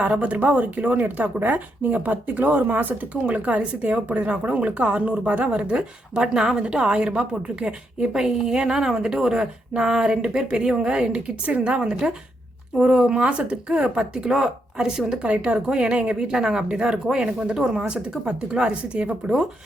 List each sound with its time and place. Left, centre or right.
0.0 s a woman's voice: right
15.3 s a woman's voice: right